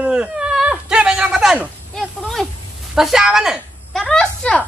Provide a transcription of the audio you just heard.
Coba nyalangkotenu. Ya, kodong. Tasiapa nih? Terus.